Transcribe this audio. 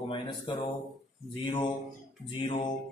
Minus करो, 0 0।